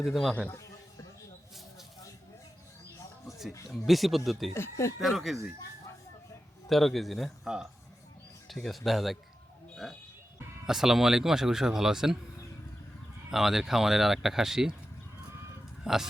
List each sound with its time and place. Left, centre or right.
0.0 s speech: centre
3.2 s a sound: centre
3.7 s speech: centre
4.5 s speech: left
4.9 s speech: centre
6.7 s speech: centre
13.3 s speech: centre
15.8 s speech: centre